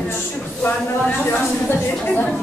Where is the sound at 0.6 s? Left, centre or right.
Left.